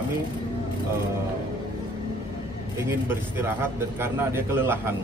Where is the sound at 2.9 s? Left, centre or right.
Centre.